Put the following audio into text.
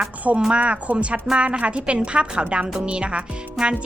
คมมากคมชัดมากนะคะ ที่เป็นภาพขาวดำตรงนี้นะคะ งาน